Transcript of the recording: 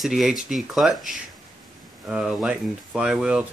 CityHD clutch, lightened flywheel to